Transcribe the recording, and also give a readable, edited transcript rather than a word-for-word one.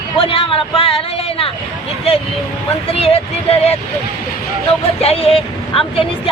कोणी आम्हाला पाहायला येईना. इथले मंत्री आहेत, लीडर आहेत, नोकरशाही आहे, आमच्या नुसते.